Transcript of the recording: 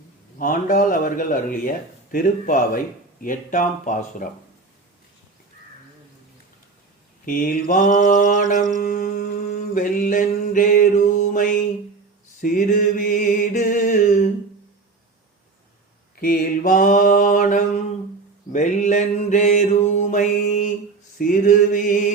ஆண்டாள் அவர்கள் அருளிய திருப்பாவை 8ஆம் பாசுரம். கீழ்வானம் வெள்ளென்றேருமை சிறுவீடு, கீழ்வானம் வெள்ளென்றேருமை சிறுவீடு.